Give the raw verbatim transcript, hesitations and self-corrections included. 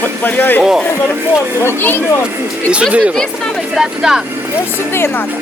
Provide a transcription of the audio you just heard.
О! І сюди його. Ставиться туди. Сюди надо.